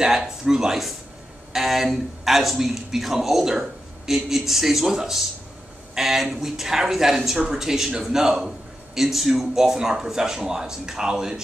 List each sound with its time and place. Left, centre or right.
0.0 s speech: centre